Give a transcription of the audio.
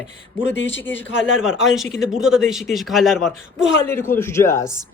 Burada değişik değişik haller var. Aynı şekilde burada da değişik değişik haller var. Bu halleri konuşacağız.